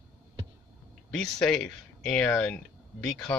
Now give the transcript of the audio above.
Be safe and be kind.